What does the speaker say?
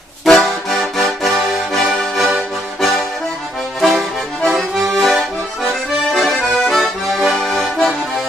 (no speech)